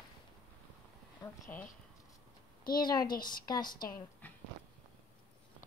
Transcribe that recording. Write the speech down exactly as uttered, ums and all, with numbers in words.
Okay. These are disgusting.